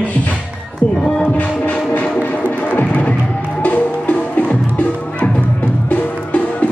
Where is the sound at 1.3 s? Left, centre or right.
Left.